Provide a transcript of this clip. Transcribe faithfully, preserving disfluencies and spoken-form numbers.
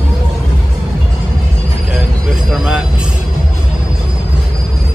Again, Booster Max.